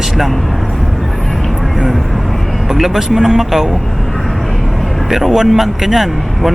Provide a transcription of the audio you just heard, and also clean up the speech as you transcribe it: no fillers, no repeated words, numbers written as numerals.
Lang. Yun. Paglabas mo ng Macau, pero 1 month ka niyan. 1